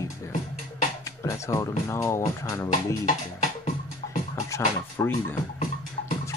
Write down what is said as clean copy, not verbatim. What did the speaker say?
Them. But I told them, no, I'm trying to relieve them. I'm trying to free them.